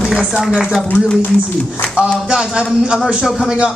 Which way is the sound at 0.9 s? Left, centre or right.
Left.